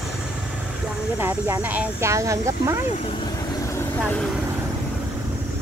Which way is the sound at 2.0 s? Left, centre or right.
Right.